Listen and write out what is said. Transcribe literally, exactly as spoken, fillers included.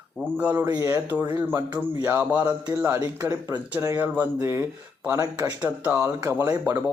உங்களுடைய தொழில் மற்றும் வியாபாரத்தில் அடிக்கடி பிரச்சனைகள் வந்து பண கஷ்டத்தால் கவலைப்படுப.